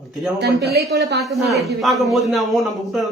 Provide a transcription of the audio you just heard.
தெரியாம தன் பிள்ளை போல பார்க்கும்போது எப்படி பார்க்கும்போது என்ன ஆகும், நம்ம விட்டு.